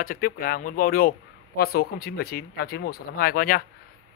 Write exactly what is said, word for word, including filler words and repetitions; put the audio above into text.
Trực tiếp cửa hàng Nguyên Vũ Audio qua số không chín bảy chín tám chín một sáu tám hai các bác nhá.